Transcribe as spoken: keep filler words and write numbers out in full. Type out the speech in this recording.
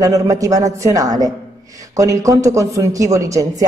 La normativa nazionale. Con il conto consuntivo licenziato